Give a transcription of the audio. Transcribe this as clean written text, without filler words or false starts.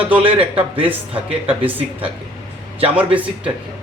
দলের একটা বেস থাকে, একটা বেসিক থাকে, যে আমার বেসিকটা কি।